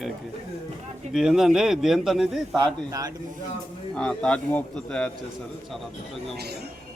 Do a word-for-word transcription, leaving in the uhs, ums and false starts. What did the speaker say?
Okay. ఇది ఏంటంటే, ఇది ఏంటనేది తాటి ఆ, తాటి మోపుతో తయారు చేశారు. చాలా అద్భుతంగా ఉంది.